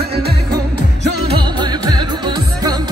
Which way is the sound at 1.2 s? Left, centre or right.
Centre.